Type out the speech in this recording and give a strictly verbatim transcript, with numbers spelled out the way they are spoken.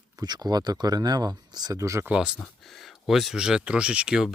Пучкувата коренева, все дуже класно. Ось вже трошечки.